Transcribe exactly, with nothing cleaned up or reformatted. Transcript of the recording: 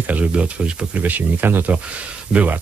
Żeby otworzyć pokrywę silnika, no to była.